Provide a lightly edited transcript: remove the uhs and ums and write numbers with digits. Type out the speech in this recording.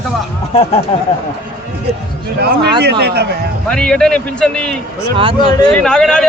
మరి ఎటనే పింఛంది శ్రీ నాగనాథ.